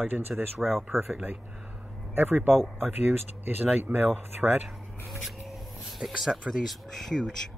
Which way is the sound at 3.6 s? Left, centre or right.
Right.